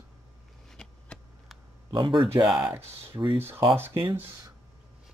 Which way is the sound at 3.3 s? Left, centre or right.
Right.